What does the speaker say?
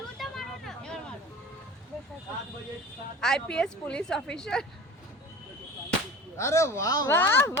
IPS police officer. अरे वाह! वाह।